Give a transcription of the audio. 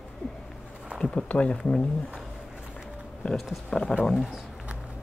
Tipo toalla femenina. Pero esta es para varones.